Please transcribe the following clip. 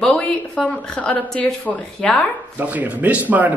Bowie van geadopteerd vorig jaar. Dat ging even mis, maar de